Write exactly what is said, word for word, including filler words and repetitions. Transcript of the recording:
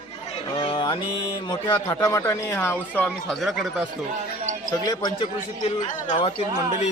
अ, आणि मोठ्या थाटामाटाने हा उत्सव आम्ही साजरा करत असतो. सगळे पंचकृषीतील गावातील मंडळी.